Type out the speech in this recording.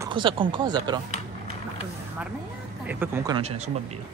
Cosa, con cosa però? Ma con la marmellata. E poi comunque non c'è nessun bambino.